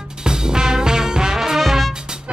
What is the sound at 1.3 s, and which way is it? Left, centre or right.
Music, centre.